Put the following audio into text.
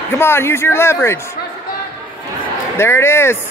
Come on, use your leverage. There it is.